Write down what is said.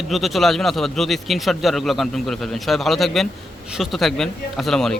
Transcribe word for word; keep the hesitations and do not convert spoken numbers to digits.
দ্রুত চলে আসবেন অথবা দ্রুত স্ক্রিনশট দিয়ে অর্ডারগুলো কনফার্ম করে ফেলবেন। সবাই ভালো থাকবেন, সুস্থ থাকবেন। আসসালামু আলাইকুম।